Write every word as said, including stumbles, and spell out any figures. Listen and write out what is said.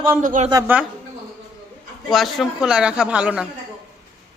বন্ধ করো তো আব্বা, ওয়াশরুম খোলা রাখা ভালো না।